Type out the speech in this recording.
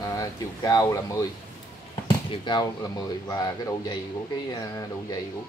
Chiều cao là 10, chiều cao là 10 và cái độ dày của